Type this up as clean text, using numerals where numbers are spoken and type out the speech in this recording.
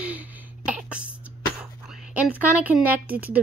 X. And it's kind of connected to the